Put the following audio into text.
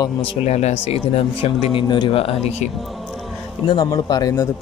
അല്ലാഹുമ്മ സ്വല്ലി അലാ സയ്യിദിനാ മുഹമ്മദിൻ വ ആലിഹി. ഇന്ന് നമ്മൾ പറയുന്നത്